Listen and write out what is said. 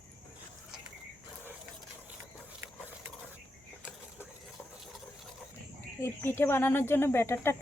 এই পিঠে বানানোর জন্য ব্যাটারটা।